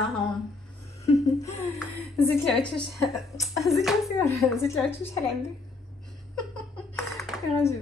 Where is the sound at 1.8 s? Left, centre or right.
Centre.